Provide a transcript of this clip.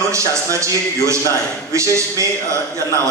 म्हणून शासनाची एक योजना आहे. विशेष मी यांना.